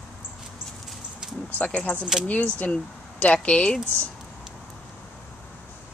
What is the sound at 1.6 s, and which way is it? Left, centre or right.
Speech, left.